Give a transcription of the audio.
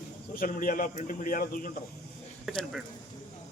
Social మీడియాలో, print మీడియాలో చూసుంటారు. చనిపోయాడు.